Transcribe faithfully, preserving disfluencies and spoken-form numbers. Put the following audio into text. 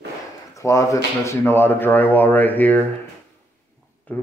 Closet's missing a lot of drywall right here.